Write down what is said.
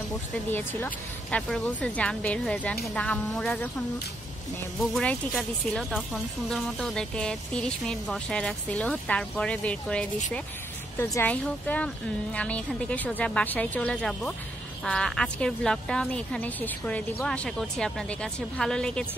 বসতে দিয়েছিল, তারপরে বলছে যান বের হয়ে যান। কিন্তু আম্মুরা যখন বগুড়ায় টিকা দিছিল তখন সুন্দর মতো ওদেরকে 30 মিনিট বসায় রাখছিল, তারপরে বের করে দিছে। তো যাই হোক, আমি এখান থেকে সোজা বাসায় চলে যাব। আজকের ব্লগটা আমি এখানে শেষ করে দিব। আশা করছি আপনাদের কাছে ভালো লেগেছে।